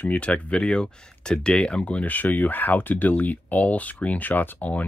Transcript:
Mutec video. Today I'm going to show you how to delete all screenshots on